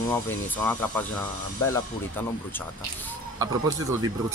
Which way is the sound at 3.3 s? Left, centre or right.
Centre.